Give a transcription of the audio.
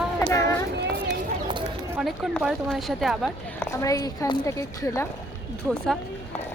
অনেকক্ষণ পরে তোমাদের সাথে আবার আমরা এখান থেকে খেলাম ধোসা।